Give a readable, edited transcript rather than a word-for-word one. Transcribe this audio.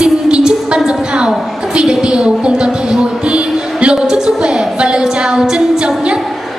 Xin kính chúc ban giám khảo, các vị đại biểu cùng toàn thể hội thi lời chúc sức khỏe và lời chào trân trọng nhất.